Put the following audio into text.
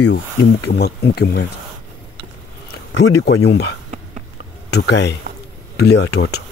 Huyu ni mke mwenza. Rudi kwa nyumba, tukae, tulee watoto.